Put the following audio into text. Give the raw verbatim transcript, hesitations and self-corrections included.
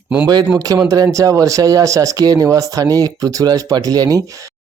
मुंबईत मुख्यमंत्र्यांच्या वर्षा या शासकीय निवासस्थानी पृथ्वीराज पाटील यांनी.